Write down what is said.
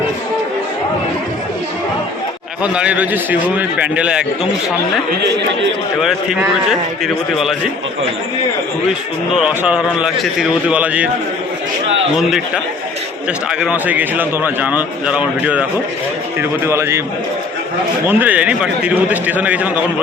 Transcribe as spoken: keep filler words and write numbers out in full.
এখন দাঁড়িয়ে রয়েছে শ্রীভূমির প্যান্ডেলে একদম সামনে। এবারে থিম করেছে তিরুপতি বালাজি। খুবই সুন্দর, অসাধারণ লাগছে তিরুপতি বালাজির মন্দিরটা। জাস্ট আগের মাসে গেছিলাম, তোমরা জানো যারা আমার ভিডিও দেখো। তিরুপতি বালাজি মন্দিরে যাইনি, বাট তিরুপতি স্টেশনে গেছিলাম তখন।